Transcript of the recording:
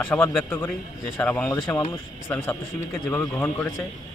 আশাবাদ ব্যক্ত করি যে সারা বাংলাদেশের মানুষ ইসলামী ছাত্র শিবিরকে যেভাবে গ্রহণ করেছে,